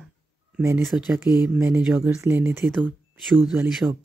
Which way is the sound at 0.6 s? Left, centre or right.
Centre.